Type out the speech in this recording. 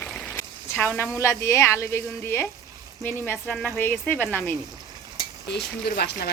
ছাউনা মূলা দিয়ে আলু বেগুন দিয়ে মেনি মাছ রান্না হয়ে গেছে, এবার নামিয়ে নিব। এই সুন্দর বাসনা।